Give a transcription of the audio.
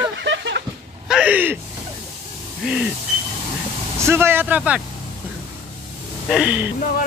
शुभ यात्रा पाठ।